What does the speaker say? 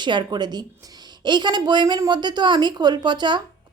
Share করে দিই। এইখানে বয়মের মধ্যে তো আমি খোল পচা।